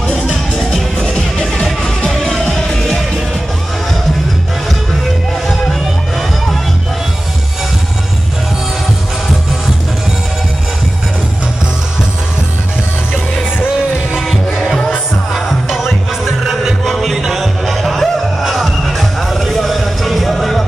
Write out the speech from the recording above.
Arriba Veracruz, arriba.